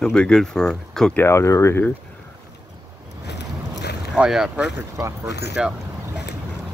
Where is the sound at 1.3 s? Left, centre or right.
Left.